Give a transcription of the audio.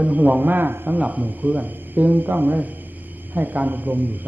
เป็นห่วงมากสำหรับหมู่เพื่อนจึงต้องได้ ให้การอบรมอยู่